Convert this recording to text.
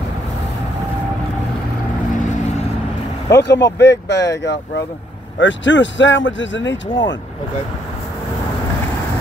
Hook 'em a big bag up, brother. There's two sandwiches in each one. Okay.